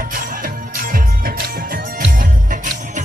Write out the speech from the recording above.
(no speech)